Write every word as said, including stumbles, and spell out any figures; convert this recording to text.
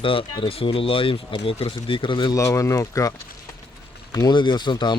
റസൂലുള്ളാഹിയും അബൂബക്കർ സിദ്ദീഖ് റളിയല്ലാഹു അൻഹു ഒക്കെ മൂന്ന് ദിവസം താമ.